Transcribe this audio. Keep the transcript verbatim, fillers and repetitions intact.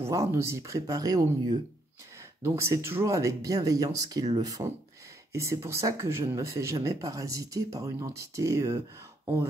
Pouvoir nous y préparer au mieux. Donc c'est toujours avec bienveillance qu'ils le font. Et c'est pour ça que je ne me fais jamais parasiter par une entité, euh, on